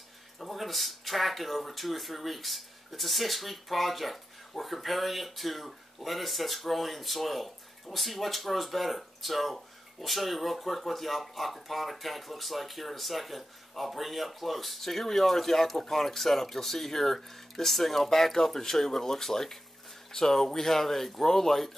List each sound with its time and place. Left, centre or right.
0.6 s speech: centre